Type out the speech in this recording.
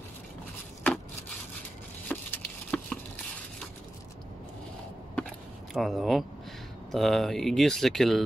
هذا هو يقيس لك.